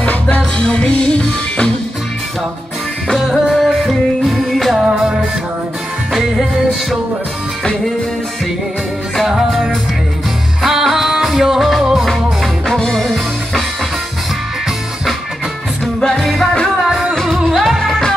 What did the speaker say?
There's no need to complicate. Our time is short. This is our fate. I'm yours. Scuba-dee-ba-doo-ba-doo.